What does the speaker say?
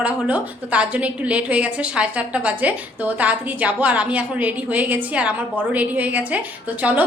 করা হলো, তো তার জন্য একটু লেট হয়ে গেছে, 4:30 বাজে। তো তাড়াতাড়ি যাবো। আর আমি এখন রেডি হয়ে গেছি, আর আমার বড় রেডি হয়ে গেছে। তো চলো।